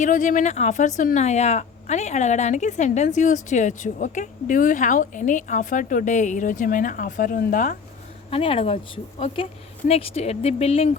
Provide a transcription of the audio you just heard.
ఈరోజు ఏమైనా ఆఫర్స్ ఉన్నాయా అని అడగడానికి సెంటెన్స్ యూజ్ చేయొచ్చు. Okay, do you have any offer today? ఈరోజు ఏమైనా ఆఫర్ ఉందా అని అడగవచ్చు. Okay, next at the billing.